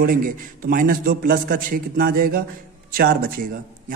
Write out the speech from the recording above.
जोड़ेंगे तो -2 प्लस का 6 कितना आ जाएगा, 4 बचेगा।